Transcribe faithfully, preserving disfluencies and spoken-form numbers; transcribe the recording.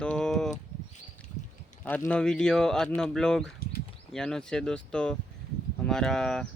તો આજનો વિડીયો, આજનો બ્લોગ યાનો છે દોસ્તો, અમારા.